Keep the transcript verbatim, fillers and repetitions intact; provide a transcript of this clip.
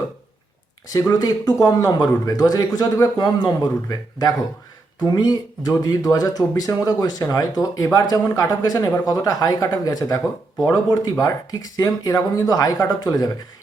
সেগুলোতে একটু কম নম্বর উঠবে। দু হাজার একুশেও দেখবে কম নম্বর উঠবে। দেখো, তুমি যদি দু হাজার চব্বিশের মতো কোয়েশ্চেন হয়, তো এবার যেমন কাট অফ গেছে না, এবার কতটা high cut off গেছে, দেখো পরবর্তীবার ঠিক সেম এরকম কিন্তু high cut off চলে যাবে।